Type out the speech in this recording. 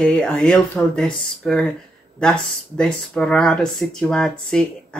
Heel veel desperate situatie.